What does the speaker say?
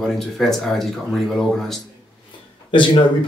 To be fair to Arad, he's got them really well organised. As you know, we